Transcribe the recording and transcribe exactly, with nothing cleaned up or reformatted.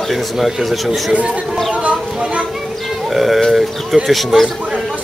Denizli merkezde çalışıyorum. Ee, kırk dört yaşındayım.